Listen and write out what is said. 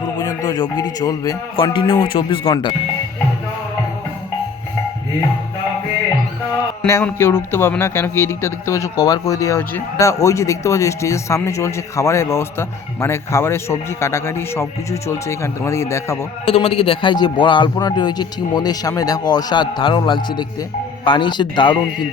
পর্যন্ত যজ্ঞটি চলবে কন্টিনিউ 24 ঘন্টা। এখন কেউ ঢুকতে পারবে না, কেন কি এই দিকটা দেখতে পাচ্ছ কভার করে দেওয়া হয়েছে। এটা ওই যে দেখতে পাচ্ছ স্টেজের সামনে চলছে খাবারের ব্যবস্থা, মানে খাবারের সবজি কাটাকাটি সব কিছুই চলছে এখানে। তোমাদেরকে দেখাবো, তোমাদেরকে দেখাই যে বড় আলপনাটি রয়েছে ঠিক মন্দিরের সামনে। দেখো অসাধারণ লাগছে দেখতে, বানিয়েছে দারুণ কিন্তু।